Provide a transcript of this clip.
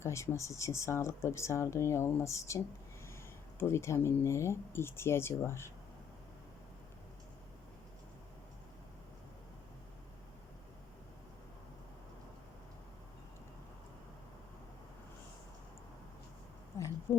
Açması için, sağlıklı bir sardunya olması için bu vitaminlere ihtiyacı var. Yani bu